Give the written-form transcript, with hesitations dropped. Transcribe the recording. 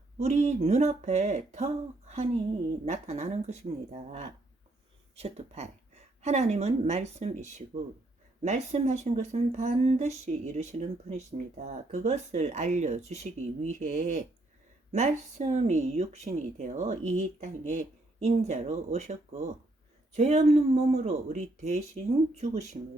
우리 눈앞에 턱하니 나타나는 것입니다. 슈트 8. 하나님은 말씀이시고 말씀하신 것은 반드시 이루시는 분이십니다. 그것을 알려주시기 위해 말씀이 육신이 되어 이 땅에 인자로 오셨고 죄 없는 몸으로 우리 대신 죽으심으로.